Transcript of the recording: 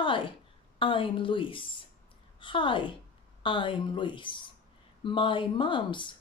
Hi, I'm Luis. Hi, I'm Luis. My mom's